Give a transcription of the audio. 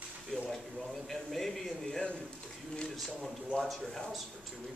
feel like you're wrong. And maybe in the end, if you needed someone to watch your house for 2 weeks,